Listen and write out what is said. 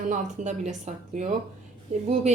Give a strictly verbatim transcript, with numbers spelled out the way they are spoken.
Altında bile saklıyor. E, bu.